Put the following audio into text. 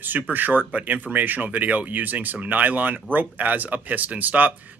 Super short but informational video using some nylon rope as a piston stop.